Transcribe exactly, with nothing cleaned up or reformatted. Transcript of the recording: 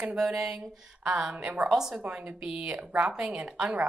Voting, um, and we're also going to be wrapping and unwrapping.